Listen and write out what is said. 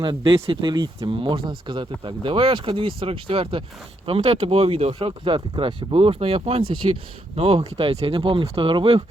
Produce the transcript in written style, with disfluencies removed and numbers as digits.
Десятиліттями, можна сказати так. ДВшка 244. Пам'ятаєте, було відео, що взяти краще, бушного японця чи нового китайця? Я не пам'ятаю, хто робив.